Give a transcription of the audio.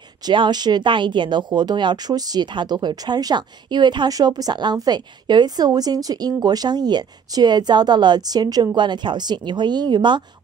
只要是大一点的活动要出席，她都会穿上，因为她说不想浪费。有一次吴京去英国商演，却遭到了签证官的挑衅：“你会英语吗？”